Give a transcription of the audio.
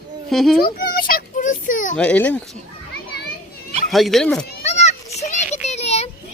Çok yumuşak burası. Ay, eyleme kızım. Hadi gidelim mi? Baba şuraya gidelim.